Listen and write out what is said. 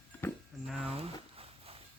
And now.